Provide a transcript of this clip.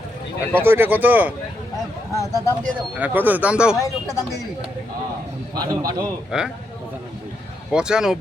কত এটা কত? হ্যাঁ, তার দাম দিয়ে দাও। হ্যাঁ, কত দাম দাও? লোকটা দাম দিয়ে দিবি। হ্যাঁ, 95।